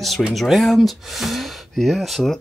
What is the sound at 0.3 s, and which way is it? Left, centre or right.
Speech, centre.